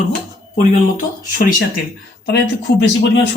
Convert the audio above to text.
পরিমাণ মতো সরিষা তেল। তবে এতে খুব বেশি পরিমাণ।